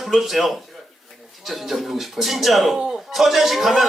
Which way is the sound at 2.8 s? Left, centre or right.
Centre.